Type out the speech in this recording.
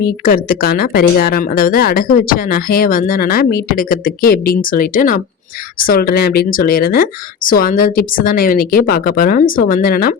மீட்கிறதுக்கான பரிகாரம், அதாவது அடகு வச்ச நகையை வந்து என்னென்னா மீட்டெடுக்கிறதுக்கு எப்படின்னு சொல்லிட்டு நான் சொல்கிறேன் அப்படின்னு சொல்லியிருந்தேன். ஸோ அந்த டிப்ஸ் தான் நான் இன்றைக்கி பார்க்க போகிறோம். ஸோ வந்து என்னென்னா,